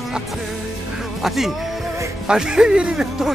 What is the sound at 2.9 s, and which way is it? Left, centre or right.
Speech, centre.